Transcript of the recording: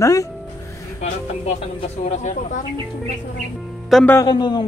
Nay? Parang tambakan ng basura, sir. Opo, parang itong basura. Tambakan mo ng